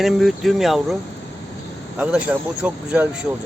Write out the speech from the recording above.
Benim büyüttüğüm yavru. Arkadaşlar bu çok güzel bir şey olacak.